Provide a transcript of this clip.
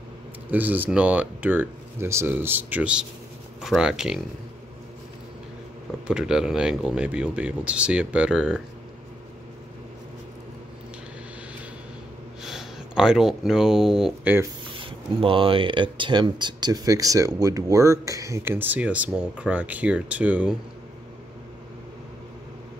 This is not dirt. This is just cracking. If I put it at an angle, maybe you'll be able to see it better. I don't know if my attempt to fix it would work. You can see a small crack here too.